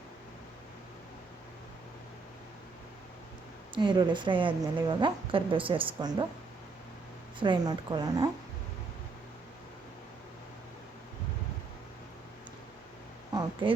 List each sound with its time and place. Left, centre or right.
3.8 s a woman's voice: centre
7.3 s a woman's voice: right
13.3 s a sound: right